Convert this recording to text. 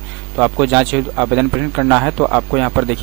तो आपको जांच हेतु आवेदन प्रिंट करना है। तो आपको यहाँ पर देखिए।